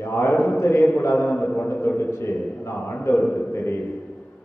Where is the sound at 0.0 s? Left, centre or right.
Left.